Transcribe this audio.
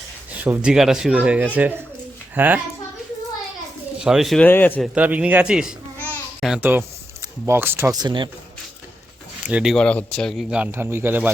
সবজি কাটা শুরু হয়ে গেছে। হ্যাঁ, সবই শুরু হয়ে গেছে। তোরা পিকনিক আছিস? হ্যাঁ, তো বক্স টক্স এনে রেডি করা হচ্ছে আর কি, গান টান বিকালে।